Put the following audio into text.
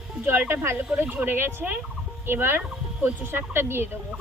জলটা ভালো করে ঝরে গেছে, এবার কচু শাকটা দিয়ে দেবো।